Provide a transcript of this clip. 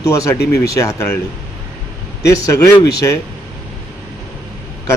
मी विषय हाताळले, ते सगळे विषय.